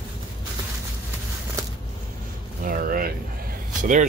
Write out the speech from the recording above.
All right, so there's